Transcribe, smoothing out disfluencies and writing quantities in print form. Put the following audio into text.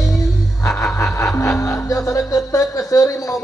Aja sada ketek seuri.